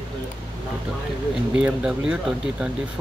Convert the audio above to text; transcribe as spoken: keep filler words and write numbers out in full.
In B M W twenty twenty-four.